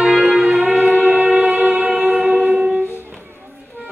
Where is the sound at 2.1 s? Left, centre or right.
Centre.